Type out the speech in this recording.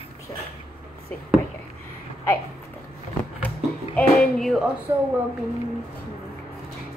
Here, see right here. Alright. And you also will be needing.